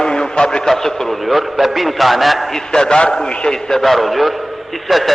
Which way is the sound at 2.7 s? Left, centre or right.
Left.